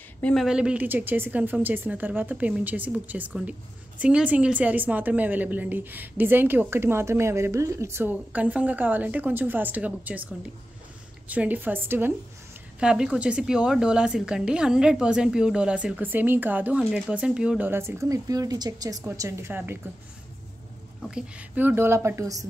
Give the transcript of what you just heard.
మేము availability check చేసి confirm చేసిన తర్వాత పేమెంట్ చేసి బుక్ చేసుకోండి. సింగిల్ సింగిల్ శారీస్ మాత్రమే అవైలబుల్ అండి. డిజైన్కి ఒక్కటి మాత్రమే అవైలబుల్. సో కన్ఫర్మ్గా కావాలంటే కొంచెం ఫాస్ట్గా బుక్ చేసుకోండి. చూడండి, first one fabric వచ్చేసి ప్యూర్ డోలా సిల్క్ అండి. 100% ప్యూర్ డోలా సిల్క్, సెమీ కాదు, 100% ప్యూర్ డోలా సిల్క్. మీరు ప్యూరిటీ చెక్ చేసుకోవచ్చండి fabric. Okay, pure డోలా పట్టు వస్తుంది.